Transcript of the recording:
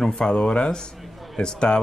Triunfadoras estaba.